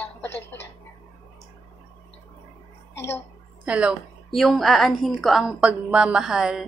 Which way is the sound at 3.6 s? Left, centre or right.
Centre.